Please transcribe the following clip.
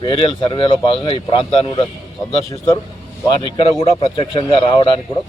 Aerial సర్వేలో భాగంగా ఈ ప్రాంతాన్ని కూడా సందర్శిస్తారు. వారిని ఇక్కడ కూడా ప్రత్యక్షంగా రావడానికి కూడా.